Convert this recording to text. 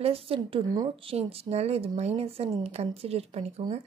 Plus into no சேஞ்ச்னால இது மைனஸாக நீங்கள் கன்சிடர் பண்ணிக்கோங்க.